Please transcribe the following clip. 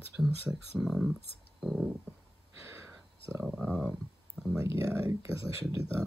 It's been 6 months. Oh. So, I'm like, yeah, I guess I should do that.